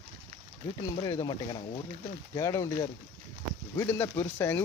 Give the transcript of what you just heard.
வீட்டு நம்பரே எழுத மாட்டேங்கிறாங்க. ஒரு இடத்துல தேட வேண்டியதாக இருக்குது. வீடு இருந்தால் பெருசாக எங்கள்.